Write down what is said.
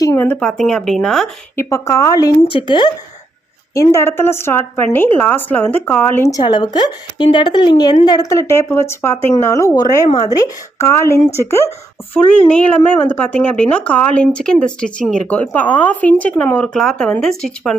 வந்து பார்த்தீங்க அப்படின்னா இப்போ 1/4 இன்ச்சுக்கு இந்த இடத்துல ஸ்டார்ட் பண்ணி லாஸ்ட்டில் வந்து 1/4 இன்ச் அளவுக்கு இந்த இடத்துல நீங்கள் எந்த இடத்துல டேப்பு வச்சு பார்த்தீங்கனாலும் ஒரே மாதிரி 1/4 இன்ச்சுக்கு ஃபுல் நீளமே வந்து பார்த்தீங்க அப்படின்னா 1/4 இன்ச்சுக்கு இந்த ஸ்டிச்சிங் இருக்கும். இப்போ 1/2 இன்ச்சுக்கு நம்ம ஒரு கிளாத்தை வந்து ஸ்டிச் பண்ணுறோம்.